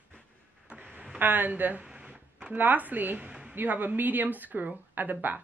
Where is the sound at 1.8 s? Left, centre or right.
Right.